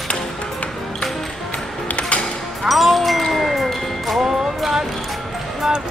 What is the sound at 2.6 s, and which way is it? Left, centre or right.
Music, centre.